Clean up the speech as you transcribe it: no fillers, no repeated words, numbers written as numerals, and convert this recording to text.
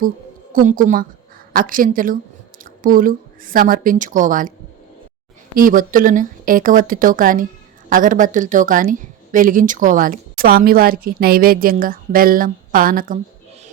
కుంకుమ, అక్షింతలు, పూలు సమర్పించుకోవాలి. ఈ ఒత్తులను ఏకవత్తితో కానీ అగరబత్తులతో కానీ వెలిగించుకోవాలి. స్వామివారికి నైవేద్యంగా బెల్లం, పానకం.